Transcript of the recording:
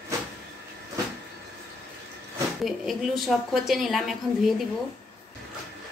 এগুলো সব খচে নিলাম, এখন ধুয়ে দিব।